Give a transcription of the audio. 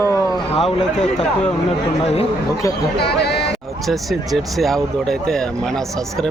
ఆవులు అయితే తక్కువే ఉన్నట్టున్నాయి. ఓకే, వచ్చేసి జెర్సీ ఆవు దూడైతే మన సబ్స్క్రైబ్.